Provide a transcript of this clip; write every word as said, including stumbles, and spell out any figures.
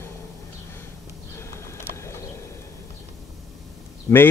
May.